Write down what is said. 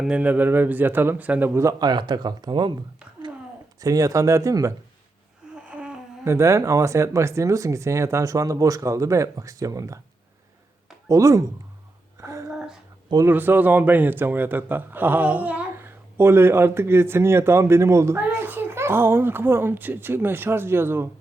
Annenle beraber biz yatalım. Sen de burada ayakta kal. Tamam mı? Senin yatağında yatayım mı ben? Neden? Ama sen yatmak istemiyorsun ki. Senin yatağın şu anda boş kaldı. Ben yatmak istiyorum onda. Olur mu? Olur. Olursa o zaman ben yatacağım o yatakta. Haha. Oley, artık senin yatağın benim oldu. Onu çıkar. Aa, onu kapat, onu çekme, şarj cihazı o.